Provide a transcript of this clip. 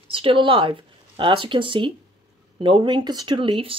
Still alive. As you can see, no wrinkles to the leaves.